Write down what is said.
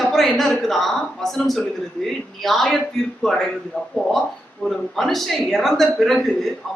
அப்புறம் என்ன இருக்குதான் வசனம் சொல்லுகிறது, நியாய தீர்ப்பு அடைவது. அப்போ ஒரு மனுஷன் இறந்த பிறகு.